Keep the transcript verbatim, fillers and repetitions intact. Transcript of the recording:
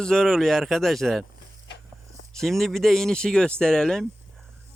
Zor oluyor arkadaşlar. Şimdi bir de inişi gösterelim.